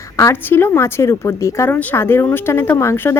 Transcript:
আর ছিল মাছের উপর দিয়ে, কারণ স্বাদের অনুষ্ঠানে তো মাংস।